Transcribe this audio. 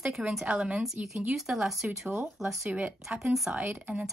Sticker into elements, you can use the lasso tool, lasso it, tap inside, and then